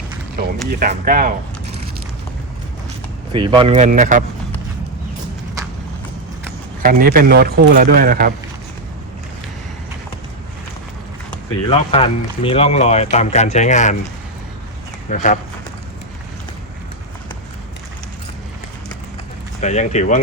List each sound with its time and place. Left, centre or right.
0.3 s a man's voice: right
3.3 s a man's voice: centre
6.8 s a man's voice: right
11.7 s speech: centre
15.1 s speech: left
19.6 s speech: centre